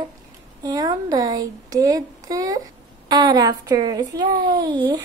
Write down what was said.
And I did the add afters. Yay!